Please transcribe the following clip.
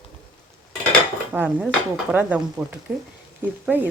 பாருங்கள், சூப்பராக தம் போட்டிருக்கு. இப்போ.